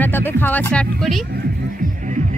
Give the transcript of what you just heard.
তবে খাওয়া স্টার্ট করি।